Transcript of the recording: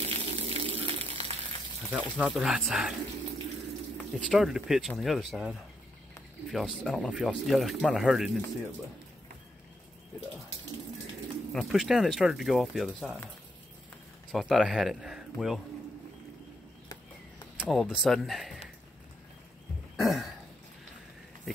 That was not the right side. It started to pitch on the other side. If y'all, I don't know if y'all, you all might have heard it and didn't see it, but when I pushed down, it started to go off the other side. So I thought I had it. Well, all of a sudden, it